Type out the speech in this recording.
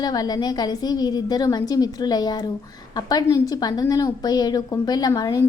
వల్లనే కలిసి వీరిద్దరూ మంచి మిత్రులయ్యారు. అప్పటి నుంచి 1937 కుంపెల్ల మరణించే.